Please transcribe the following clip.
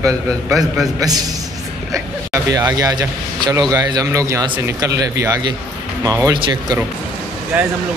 बस बस बस बस बस, अभी आगे आ जा। चलो गाइस हम लोग यहाँ से निकल रहे हैं, अभी आगे माहौल चेक करो। गाइस हम लोग।